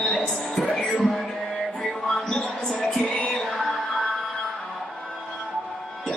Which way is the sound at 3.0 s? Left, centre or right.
Left.